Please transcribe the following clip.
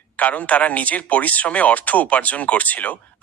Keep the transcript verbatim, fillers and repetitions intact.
কারণ তারা নিজের পরিশ্রমে অর্থ উপার্জন করছিল।